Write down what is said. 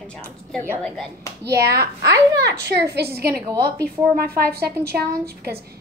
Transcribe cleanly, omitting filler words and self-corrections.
Challenge. They're really good. Yeah, I'm not sure if this is going to go up before my 5-second challenge because